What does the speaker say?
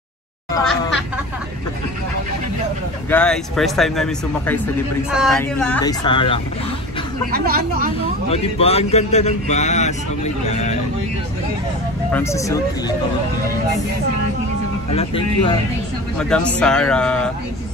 Guys, first time namin sumakay sa libreng sakay ni Inday Sara. Ano? Oh, di ba? Ang ganda ng bus. Oh my God. From Suzuki, Philippines. Hala, thank you, Madam Sara.